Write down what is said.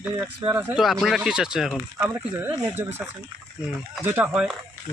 Expire আছে। তো আপনারা কি চাচ্ছেন এখন? আমরা কি জানি, ন্যায্য বিচার চাই, যেটা হয়।